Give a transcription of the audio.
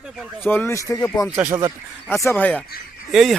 40 থেকে 50 হাজার। আচ্ছা ভাইয়া, এই